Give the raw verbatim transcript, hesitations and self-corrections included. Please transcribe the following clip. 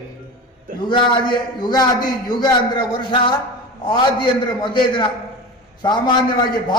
ಯುಗಾದಿ ಯುಗಾದಿ ಯುಗ ಅಂದರೆ ವರ್ಷ, ಆದಿ ಅಂದರೆ ಮೊದಲೇ ದಿನ. ಸಾಮಾನ್ಯವಾಗಿ.